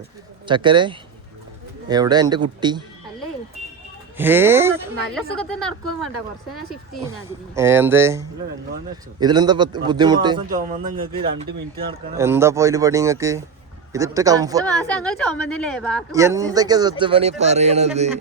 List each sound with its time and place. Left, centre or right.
0.4 s speech: centre
4.2 s speech: centre
7.5 s speech: centre
10.5 s a man's voice: right
10.8 s speech: right
11.9 s speech: centre
14.6 s speech: centre
16.1 s speech: centre